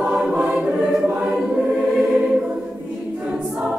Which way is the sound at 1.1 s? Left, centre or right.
Right.